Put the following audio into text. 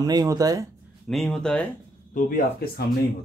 ही होता है, नहीं होता है तो भी आपके सामने ही होता है।